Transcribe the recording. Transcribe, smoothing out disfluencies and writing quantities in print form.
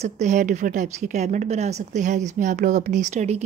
सकते हैं, different types की कैबिनेट बना सकते हैं जिसमें आप लोग अपनी स्टडी की।